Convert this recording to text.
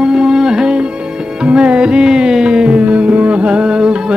है मेरी मोहब्बत।